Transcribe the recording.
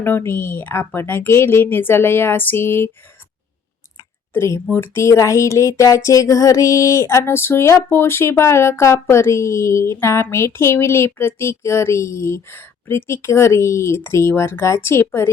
म्हणून आपण गेले निजलयासी. त्रिमूर्ती राहिले त्याचे घरी, अनसुया पोशी बाळका परी, नामे ठेविले प्रीतिकरी त्रिवर्गाची परी.